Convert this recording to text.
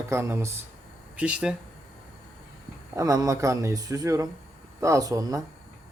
Makarnamız pişti. Hemen makarnayı süzüyorum. Daha sonra